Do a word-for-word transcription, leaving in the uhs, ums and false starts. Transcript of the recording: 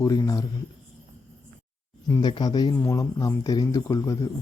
கூறினார்கள். இந்த கதையின் மூலம் நாம் தெரிந்து கொள்வது.